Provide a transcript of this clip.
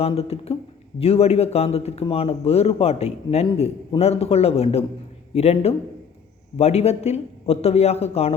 காந்தத்திற்கும் you வடிவ காந்தத்திற்குமான வேறுபாட்டை நன்கு உணர்ந்து கொள்ள வேண்டும். இரண்டும் வடிவத்தில் ஒத்தவையாக காண.